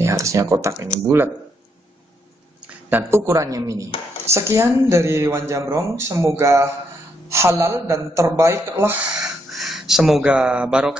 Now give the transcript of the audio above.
Ini harusnya kotak, ini bulat. Dan ukurannya mini. Sekian dari Wan Jambrong, semoga halal dan terbaiklah. Semoga barokah.